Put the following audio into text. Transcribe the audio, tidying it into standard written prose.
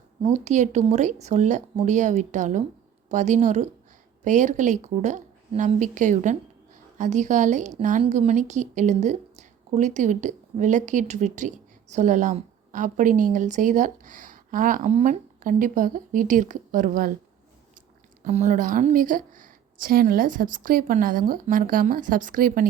108 முறை சொல்ல முடியாவிட்டாலும் 11 பெயர்களை கூட நம்பிக்கையுடன் அதிகாலை 4 மணிக்கு எழுந்து குளித்துவிட்டு விளக்கேற்றி சொல்லலாம். அப்படி நீங்கள் செய்தால் அம்மன் கண்டிப்பாக வீட்டிற்கு வருவாள். நம்மளோட ஆன்மீக சேனலை சப்ஸ்கிரைப் பண்ணாதவங்க மறக்காமல் சப்ஸ்கிரைப் பண்ணி.